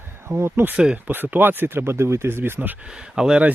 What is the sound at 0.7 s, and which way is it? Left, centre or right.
Speech, centre.